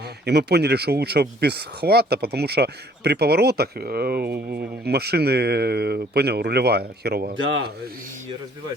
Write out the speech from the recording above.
И мы поняли, что лучше без хвата, потому что при поворотах машины, понял, рулевая херовая. Да, и разбиваешь.